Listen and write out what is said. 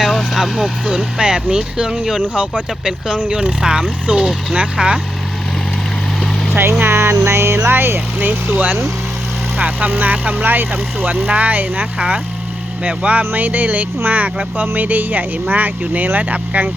L3608 นี้เครื่องยนต์เขาก็จะเป็นเครื่องยนต์3สูบนะคะ ใช้งานในไร่ในสวน ค่ะทำนาทำไร่ทำสวนได้นะคะ แบบว่าไม่ได้เล็กมากแล้วก็ไม่ได้ใหญ่มากอยู่ในระดับกล